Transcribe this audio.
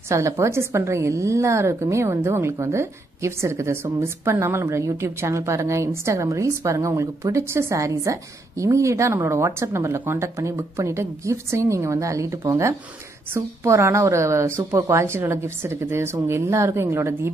So அதில் purchase பண்ணுற எல்லாருக்குமே வந்து உங்களுக்கு வந்து கிஃப்ட்ஸ் இருக்குது. ஸோ மிஸ் பண்ணாமல் நம்மளோட யூடியூப் சேனல் பாருங்க, இன்ஸ்டாகிராம் ரீல்ஸ் பாருங்க. உங்களுக்கு பிடிச்ச சாரீஸை இமீடியட்டாக நம்மளோட வாட்ஸ்அப் நம்பரில் காண்டாக்ட் பண்ணி புக் பண்ணிட்டு கிஃப்ட்ஸையும் நீங்கள் வந்து அள்ளிட்டு போங்க. சூப்பரான ஒரு சூப்பர் குவாலிட்டியோட கிஃப்ட்ஸ் இருக்குது. ஸோ உங்கள் எல்லாருக்கும் எங்களோட.